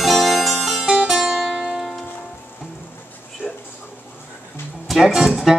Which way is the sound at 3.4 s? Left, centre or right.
Left.